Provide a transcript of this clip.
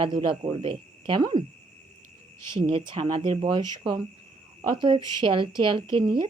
খেলাধুলা করবে, কেমন? সিংহের ছানাদের বয়স কম, অতএব শেয়াল টেয়ালকে নিয়ে।